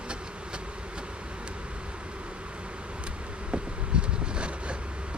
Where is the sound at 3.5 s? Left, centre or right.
Right.